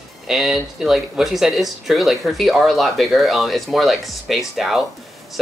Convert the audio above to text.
And like what she said is true, like her feet are a lot bigger. It's more like spaced out.